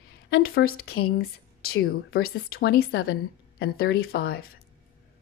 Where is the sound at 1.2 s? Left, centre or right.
Left.